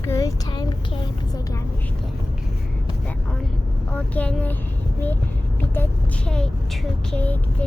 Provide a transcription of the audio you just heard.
Gülten bir kere bize gelmişti. Ve o gene bir de şey Türkiye'ye.